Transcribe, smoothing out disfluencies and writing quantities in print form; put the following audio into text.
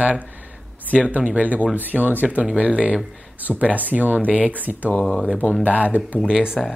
Cierto nivel de evolución, cierto nivel de superación, de éxito, de bondad, de pureza.